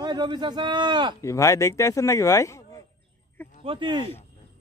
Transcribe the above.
রবি চাচা। কি ভাই দেখতে আসছেন নাকি ভাই? কোতি?